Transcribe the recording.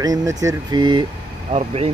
متر في 40.